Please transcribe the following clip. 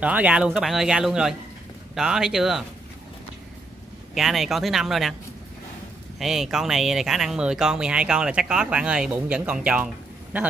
Đó, ra luôn các bạn ơi, ra luôn rồi. Đó, thấy chưa? Ra này con thứ 5 rồi nè. Ê, con này thì khả năng 10 con, 12 con là chắc có các bạn ơi, bụng vẫn còn tròn. Nó hơi.